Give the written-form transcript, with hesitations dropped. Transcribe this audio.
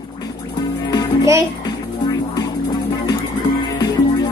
Okay.